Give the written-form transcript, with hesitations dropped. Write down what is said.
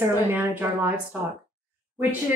Manage our livestock, which